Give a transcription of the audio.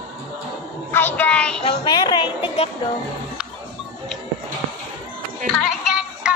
Hai guys. Kenapa mereng? Tegak dong. Kalian jangan.